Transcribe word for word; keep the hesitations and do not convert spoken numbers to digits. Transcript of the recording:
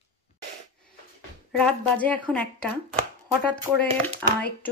রাত বাজে এখন একটা। হঠাৎ করে একটু।